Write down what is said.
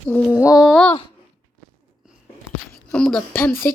Oo. Ben burada Pam.